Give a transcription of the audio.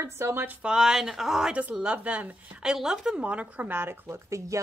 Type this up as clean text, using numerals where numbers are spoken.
So much fun. Oh, I just love them. I love the monochromatic look, the